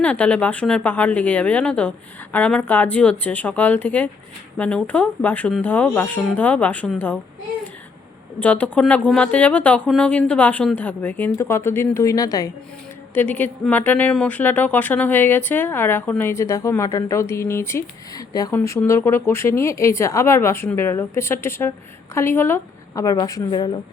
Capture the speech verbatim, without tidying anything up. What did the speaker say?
না, তাহলে বাসনের পাহাড় লেগে যাবে, জানো তো। আর আমার কাজই হচ্ছে সকাল থেকে মানে উঠো, বাসন ধাও, বাসন ধাও, বাসন ধাও। যতক্ষণ না ঘুমাতে যাবো তখনও কিন্তু বাসন থাকবে, কিন্তু কতদিন ধুই না তাই। তো এদিকে মাটনের মশলাটাও কষানো হয়ে গেছে। আর এখন এই যে দেখো মাটনটাও দিয়ে নিয়েছি। তো এখন সুন্দর করে কষে নিয়ে এই যে আবার বাসন বেরোলো, প্রেশার টেশার খালি হলো, আবার বাসন বেরোলো।